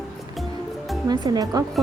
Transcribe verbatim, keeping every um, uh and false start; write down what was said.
เมื่อเสร็จแล้วก็